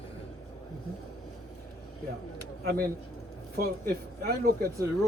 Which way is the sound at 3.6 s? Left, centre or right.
Right.